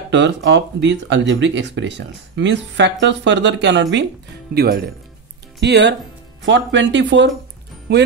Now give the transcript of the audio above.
Factors of these algebraic expressions means factors further cannot be divided. Here for 24 we